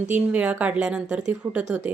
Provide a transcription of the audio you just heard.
3 वेळा काढल्यानंतर ते फुटत होते.